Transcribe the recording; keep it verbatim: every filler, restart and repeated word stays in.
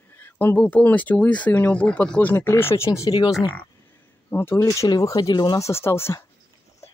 Он был полностью лысый, у него был подкожный клещ очень серьезный. Вот вылечили, выходили, у нас остался.